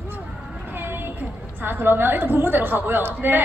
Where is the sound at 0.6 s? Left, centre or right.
Right.